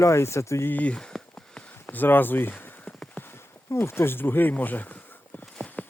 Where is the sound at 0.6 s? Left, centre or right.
Left.